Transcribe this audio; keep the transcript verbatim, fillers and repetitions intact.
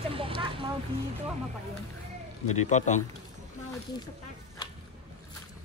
Cempaka mau di itu sama Pak Yun. Nggak dipotong. Mau di setek.